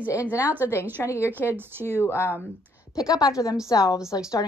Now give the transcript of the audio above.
Ins and outs of things, trying to get your kids to pick up after themselves, like starting.